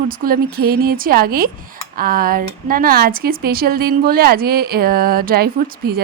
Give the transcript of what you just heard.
ফ্রুটসগুলো আমি খেয়ে নিয়েছি আগেই। আর না না, আজকে স্পেশাল দিন বলে আজকে ড্রাই ফ্রুটস ভিজা।